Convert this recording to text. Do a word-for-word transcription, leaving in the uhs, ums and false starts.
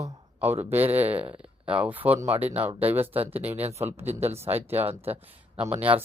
ಅವರು ಬೇರೆ ಅವ್ರು ಫೋನ್ ಮಾಡಿ, ನಾವು ಡೈವರ್ಸ್ ತಗೊಂತೀನಿ, ನೀನೇನು ಸ್ವಲ್ಪ ದಿನದಲ್ಲಿ ಸಾಯ್ತೀಯ ಅಂತ ನಮ್ಮನ್ನು ಯಾರು.